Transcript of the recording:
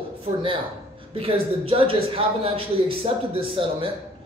For now, because the judges haven't actually accepted this settlement.